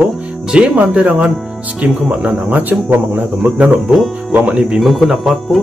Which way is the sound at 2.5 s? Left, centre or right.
Right.